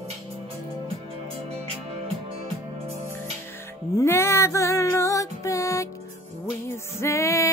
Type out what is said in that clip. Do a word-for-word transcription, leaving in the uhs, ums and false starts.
Never look back, we say.